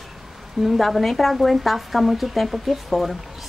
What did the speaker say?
Não dava nem pra aguentar ficar muito tempo aqui fora.